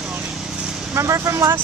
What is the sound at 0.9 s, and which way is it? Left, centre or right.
Speech, right.